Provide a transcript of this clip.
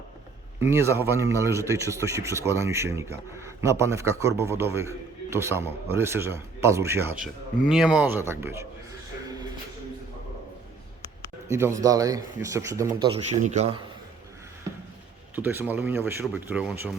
Niezachowaniem należytej czystości przy składaniu silnika. Na panewkach korbowodowych to samo. Rysy, że pazur się haczy. Nie może tak być. Idąc dalej, jeszcze przy demontażu silnika, tutaj są aluminiowe śruby, które łączą